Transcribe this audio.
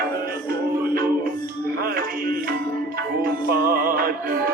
बोलो हरि गोपाल।